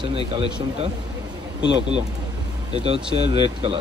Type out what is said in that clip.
এই কালেকশনটা খুলো খুলো। এটা হচ্ছে রেড কালার।